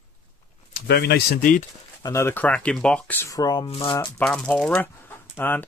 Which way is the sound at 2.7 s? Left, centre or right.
Centre.